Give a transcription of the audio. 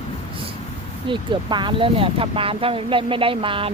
นี่เกือบบานแล้วเนี่ย ถ้าบานถ้าไม่ได้มา